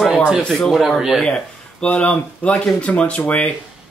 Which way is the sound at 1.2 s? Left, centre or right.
Centre.